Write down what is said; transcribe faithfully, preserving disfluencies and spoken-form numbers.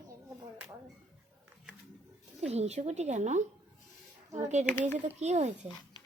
তুই হিংসুকুটি কেন? তোমাকে কেটে দিয়েছে তো কি হয়েছে?